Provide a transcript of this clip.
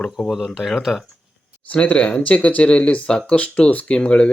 ಪಡ್ಕೋಬೋದು ಅಂತ ಹೇಳ್ತಾ, ಸ್ನೇಹಿತರೆ, ಅಂಚೆ ಕಚೇರಿಯಲ್ಲಿ ಸಾಕಷ್ಟು ಸ್ಕೀಮ್ಗಳಿವೆ.